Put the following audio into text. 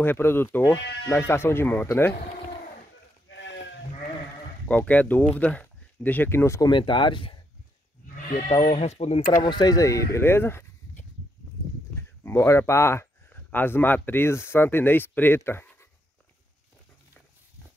Reprodutor na estação de monta, né? Qualquer dúvida, deixa aqui nos comentários que eu tô respondendo para vocês aí, beleza? Bora para as matrizes Santa Inês Preta.